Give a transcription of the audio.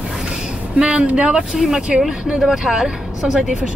Men det har varit så himla kul. Ni har varit här. Som sagt, det är första.